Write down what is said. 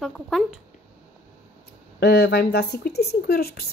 Pagou quanto? Vai-me dar 55 euros por